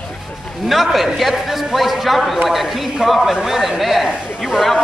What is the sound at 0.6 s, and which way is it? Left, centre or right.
A man's voice, centre.